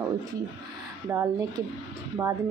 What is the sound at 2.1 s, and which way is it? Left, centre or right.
Speech, centre.